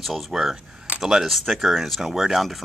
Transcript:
Pencils where the lead is thicker and it's going to wear down differently.